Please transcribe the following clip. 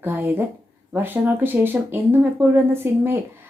ഗായകൻ. വർഷങ്ങൾക്ക് ശേഷം എന്നും എപ്പോഴും എന്ന സിനിമയിൽ.